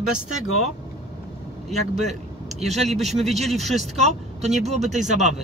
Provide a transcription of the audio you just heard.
Bez tego, jakby, jeżeli byśmy wiedzieli wszystko, to nie byłoby tej zabawy.